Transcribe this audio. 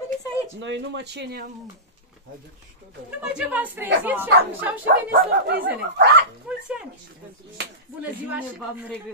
Veniți aici. Noi numai ce ne-am... Numai ce v-ați trezit și au și venit surprizele. Mulți ani! Bună ziua și...